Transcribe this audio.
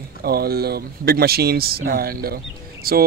all big machines, and so.